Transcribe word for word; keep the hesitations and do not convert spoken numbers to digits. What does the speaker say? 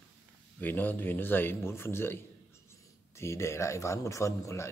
Vì nó vì nó dày đến bốn phân rưỡi thì để lại ván một phân, còn lại.